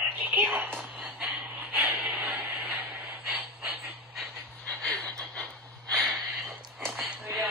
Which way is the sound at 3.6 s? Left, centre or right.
Centre.